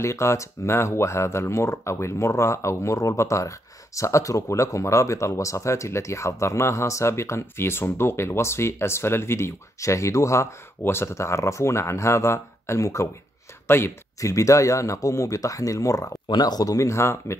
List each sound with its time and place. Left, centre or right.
0.0 s speech: left
16.3 s speech: left